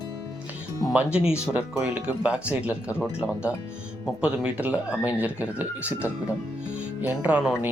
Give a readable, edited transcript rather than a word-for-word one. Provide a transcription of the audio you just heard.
மஞ்சனீஸ்வரர் கோயிலுக்கு பேக் சைடில் இருக்க ரோட்டில் வந்தால் 30 மீட்டரில் அமைஞ்சிருக்கிறது சித்தர் பீடம். என்ட்ரானோடனே.